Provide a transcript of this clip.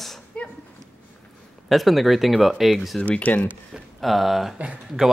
Yep. That's been the great thing about eggs is we can go